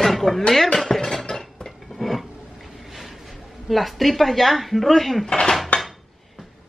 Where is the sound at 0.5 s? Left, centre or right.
Centre.